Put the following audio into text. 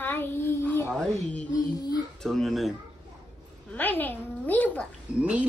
Hi. Hi. Tell them your name. My name is Mila. Mila.